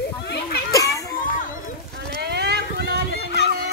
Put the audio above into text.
เอาแล้วครูรออยู่ทางนี้แล้